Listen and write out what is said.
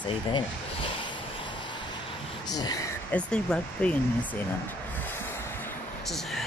See that? Is there rugby in New Zealand?